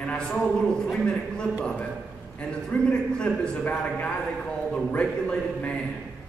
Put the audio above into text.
And I saw a little 3-minute clip of it, and the 3-minute clip is about a guy they call the regulated man.